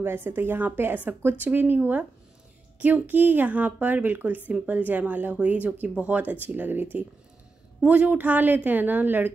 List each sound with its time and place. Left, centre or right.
0.0 s speech: right